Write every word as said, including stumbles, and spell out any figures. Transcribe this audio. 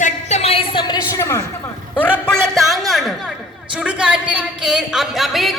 ശക്തമായ സംരക്ഷണമാണ്, ഉറപ്പുള്ള താങ്ങാണ്, ചുടുകാറ്റിൽ കേ- അ- അഭയ.